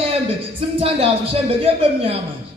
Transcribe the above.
Shembe simthandaza uShembe kuye kube mnyama nje.